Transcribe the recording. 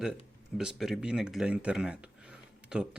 Безперебійник для інтернету. Тобто